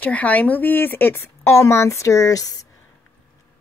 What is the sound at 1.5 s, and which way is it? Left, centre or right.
Speech, left.